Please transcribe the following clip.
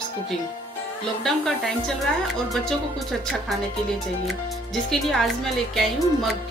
Cooking. Lockdown का time चल रहा है और बच्चों को कुछ अच्छा खाने के लिए चाहिए, जिसके लिए आज मैं लेके आई हूँ मग।